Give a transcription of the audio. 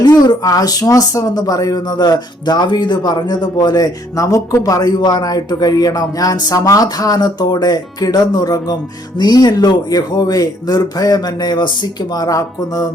വലിയൊരു ആശ്വാസമെന്ന് പറയുന്നത് ദാവീദ് പറഞ്ഞതുപോലെ നമുക്കും പറയുവാനായിട്ട് കഴിയണം. ഞാൻ സമാധാനത്തോടെ കിടന്നുറങ്ങും, നീയല്ലോ യഹോവേ നിർഭയം എന്നെ വസിക്കുമാറാക്കുന്നത്.